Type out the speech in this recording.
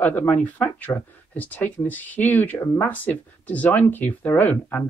Other manufacturer has taken this huge, massive design cue for their own and